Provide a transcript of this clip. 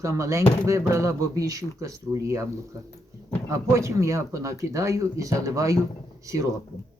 Маленькі вибрала, бо більші в каструлі яблука. А потім я понакидаю і заливаю сиропом.